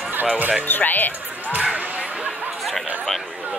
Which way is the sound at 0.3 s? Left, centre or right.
Right.